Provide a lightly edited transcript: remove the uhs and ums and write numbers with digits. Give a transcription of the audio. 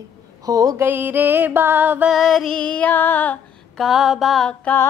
हो गई रे बावरिया काबा का।